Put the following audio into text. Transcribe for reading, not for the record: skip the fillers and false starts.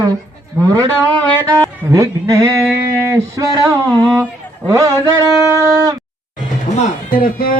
మురుడం విఘ్నేశ్వరం ఓదరం. అమ్మా.